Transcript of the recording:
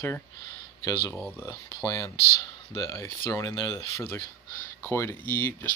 Because of all the plants that I've thrown in there for the koi to eat. Just